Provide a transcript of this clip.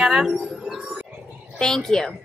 Thank you.